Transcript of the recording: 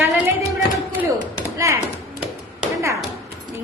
അല്ലേ ഇത് ഇവിടെ നിൽക്കൂലോ അല്ലേ? കണ്ടാ?